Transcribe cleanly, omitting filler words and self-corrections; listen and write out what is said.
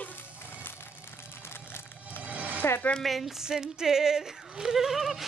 Peppermint scented.